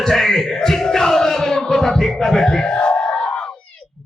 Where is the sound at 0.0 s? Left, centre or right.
Centre; by 3.5 s left.